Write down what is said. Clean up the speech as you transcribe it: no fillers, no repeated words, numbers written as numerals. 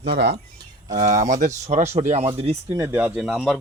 আপনারা আমাদের সরাসরি আমাদের স্ক্রিনে দেওয়া যে নাম্বার।